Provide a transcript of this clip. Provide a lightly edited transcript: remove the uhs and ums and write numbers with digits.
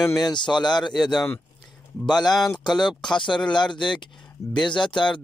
Men solar edim. Baland qilib qasrlardek bezatar.